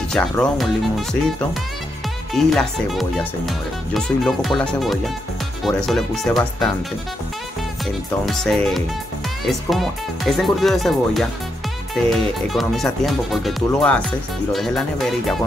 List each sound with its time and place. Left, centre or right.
0.1 s speech: centre
2.3 s speech: centre
8.3 s speech: centre